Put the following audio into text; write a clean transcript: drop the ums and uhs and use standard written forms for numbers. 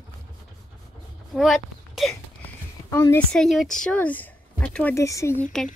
What? On essaye autre chose. À toi d'essayer quelque